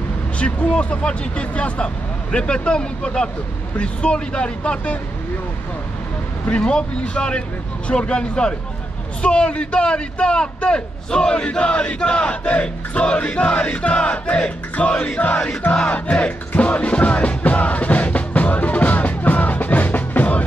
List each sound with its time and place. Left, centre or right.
0.4 s battle cry: left
6.5 s battle cry: left
14.3 s music: left